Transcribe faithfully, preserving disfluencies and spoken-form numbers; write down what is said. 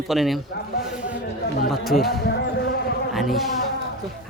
Noqonaynin Matur ani.